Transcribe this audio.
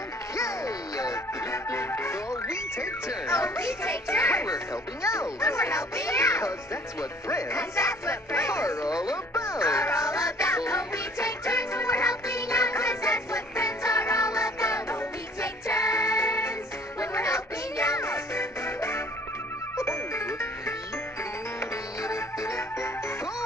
Okay. So we take turns. Oh, we take turns. When we're helping out. When we're helping out. 'Cause that's what friends 'Cause that's what friends are all about. Are all about. Oh, we take turns when we're helping out. 'Cause that's what friends are all about. Oh, we take turns when we're helping out. Oh.